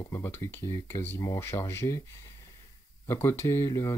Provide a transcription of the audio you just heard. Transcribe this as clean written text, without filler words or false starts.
Donc ma batterie qui est quasiment chargée. À côté, le